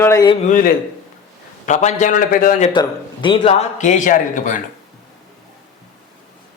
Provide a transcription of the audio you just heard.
ఏం యూజ్ లేదు. ప్రపంచంలోనే పెద్దదని చెప్తారు. దీంట్లో కేసీఆర్ ఇరికిపోయాడు.